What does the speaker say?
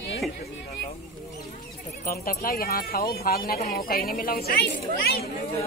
तो कम तक ला यहाँ था वो, भागने का मौका ही नहीं मिला उसे।